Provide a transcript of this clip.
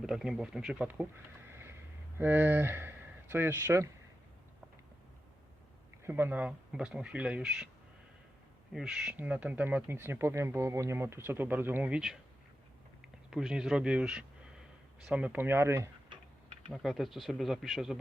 Tak nie było w tym przypadku. Co jeszcze? Chyba na obecną chwilę już na ten temat nic nie powiem, bo nie ma tu co tu bardzo mówić. Później zrobię już same pomiary. Na karteczce sobie zapiszę, zobaczę.